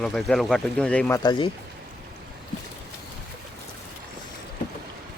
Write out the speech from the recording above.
ભાઈ, પેલું ઘાટું ગયું. જય માતાજી.